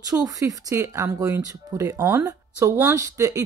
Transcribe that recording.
250, I'm going to put it on. So once the